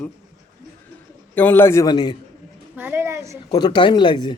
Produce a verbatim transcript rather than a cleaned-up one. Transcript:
কেমন লাগছে বানিয়ে? ভালোই লাগছে। কত টাইম লাগছে?